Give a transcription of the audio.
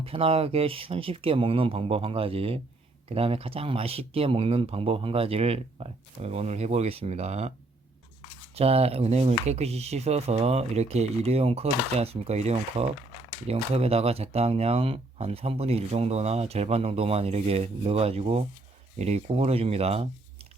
편하게 손쉽게 먹는 방법 한 가지, 그 다음에 가장 맛있게 먹는 방법 한 가지를 오늘 해보겠습니다. 자, 은행을 깨끗이 씻어서 이렇게 일회용 컵 있지 않습니까? 일회용 컵. 일회용 컵에다가 적당량 한 3분의 1 정도나 절반 정도만 이렇게 넣어가지고 이렇게 구부려 줍니다.